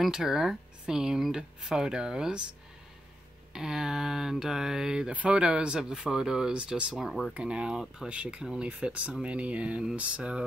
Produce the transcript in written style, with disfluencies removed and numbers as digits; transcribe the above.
Winter themed photos, and the photos of the photos just weren't working out, plus you can only fit so many in, so.